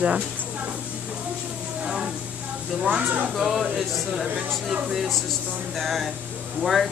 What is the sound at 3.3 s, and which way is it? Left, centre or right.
A woman's voice, centre.